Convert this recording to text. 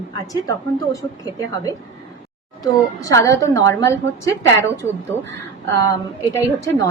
আছে, তখন তো ওষুধ খেতে হবে। তো সাধারণত নর্মাল হচ্ছে 13-14, এটাই হচ্ছে।